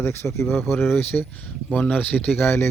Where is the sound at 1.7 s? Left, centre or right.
Left.